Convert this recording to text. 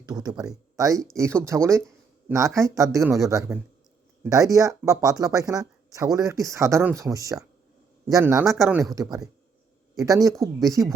হতে পারে। তাই এইসব ছাগলে না খায় তার দিকে নজর রাখবেন। ডায়রিয়া বা পাতলা পায়খানা ছাগলের একটি সাধারণ সমস্যা, যা নানা কারণে হতে পারে। এটা নিয়ে খুব বেশি।